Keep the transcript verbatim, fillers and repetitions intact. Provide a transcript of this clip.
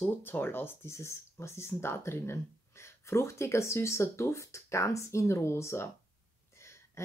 So toll aus, dieses, was ist denn da drinnen? Fruchtiger, süßer Duft, ganz in rosa.